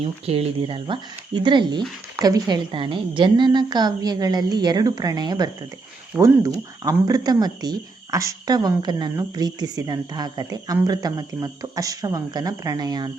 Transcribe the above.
ನೀವು ಕೇಳಿದಿರಲ್ವ? ಇದರಲ್ಲಿ ಕವಿ ಹೇಳ್ತಾನೆ, ಜನ್ನನ ಕಾವ್ಯಗಳಲ್ಲಿ ಎರಡು ಪ್ರಣಯ ಬರ್ತದೆ. ಒಂದು ಅಮೃತಮತಿ ಅಷ್ಟವಂಕನನ್ನು ಪ್ರೀತಿಸಿದಂತಹ ಕತೆ, ಅಮೃತಮತಿ ಮತ್ತು ಅಷ್ಟವಂಕನ ಪ್ರಣಯ ಅಂತ.